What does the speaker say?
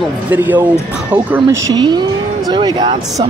Video poker machines. We got some.